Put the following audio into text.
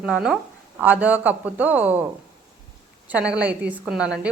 అదో కప్పుతో శనగలు అవి తీసుకున్నానండి.